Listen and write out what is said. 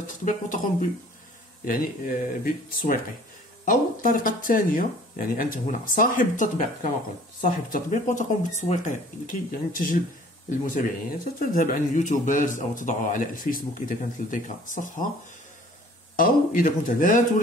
التطبيق وتقوم بتسويقه. أو الطريقة الثانية، يعني أنت هنا صاحب التطبيق كما قلت، صاحب التطبيق وتقوم بتسويقه لكي يعني تجلب المتابعين، تذهب عن ال YouTubers أو تضعه على الفيسبوك إذا كانت لديك صفحة، أو إذا كنت لا تريد.